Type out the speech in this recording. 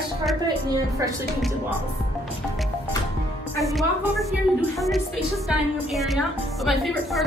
Carpet and freshly painted walls. As you walk over here, you do have your spacious dining room area, but my favorite part